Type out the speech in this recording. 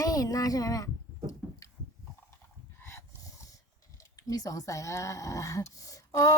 ไม่เห็นหน้าใช่ไหมแม่ มีสองสายอ่ะ โอ้